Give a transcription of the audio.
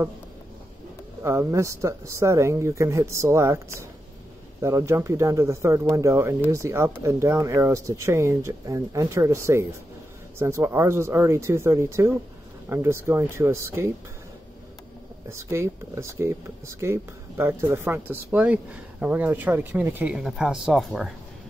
a missed setting, you can hit select. That'll jump you down to the third window and use the up and down arrows to change and enter to save. Since ours was already 232, I'm just going to escape, escape, escape, escape, back to the front display, and we're going to try to communicate in the PAS software.